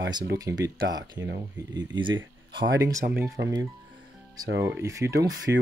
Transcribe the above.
Eyes looking a bit dark, you know, is it hiding something from you? So if you don't feel